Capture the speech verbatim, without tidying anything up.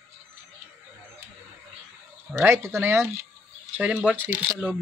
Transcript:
Alright, ito na yon. So, yung bolts dito sa loob.